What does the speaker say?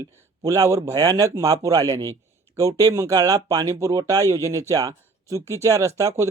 पुलावर भयानक महापूर आल्याने कवठे महांकाळला पाणीपुरवठा योजनेच्या चुकीच्या रस्ता खोद.